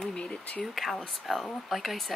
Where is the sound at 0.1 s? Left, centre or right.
Left.